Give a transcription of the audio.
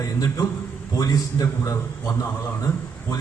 എന്നിട്ടും പോലീസിന്റെ കൂടെ വന്ന ആളാണ്.